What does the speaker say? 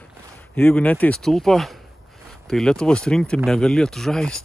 Jeigu ne tie stulpą, tai Lietuvos rinktinė negalėtų žaist.